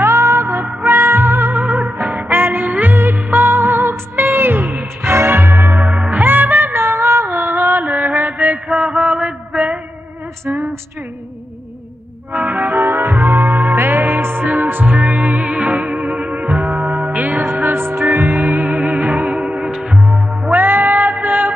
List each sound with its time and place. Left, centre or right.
0.0 s music: right
0.8 s music: right
1.6 s music: right
2.7 s music of bollywood: right
5.9 s music: right
6.7 s music: right
7.3 s music: right
7.8 s music: right
8.6 s a sound: right
12.3 s music: right
12.8 s music: right
17.6 s music: right